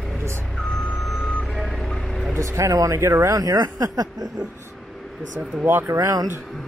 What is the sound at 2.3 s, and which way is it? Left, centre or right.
Speech, right.